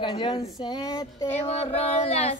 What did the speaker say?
Canción se te borró la